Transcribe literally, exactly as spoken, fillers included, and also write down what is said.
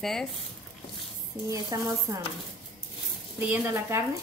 Ustedes. Sí, estamos um, friendo la carne.